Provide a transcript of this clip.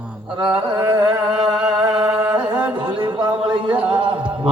અરે ઢોલી પાવળિયા.